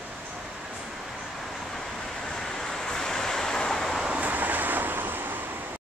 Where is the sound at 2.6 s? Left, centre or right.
Centre.